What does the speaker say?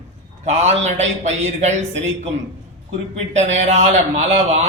கால்நடை பயிர்கள் செழிக்கும். குறிப்பிட்ட நேரால மழை.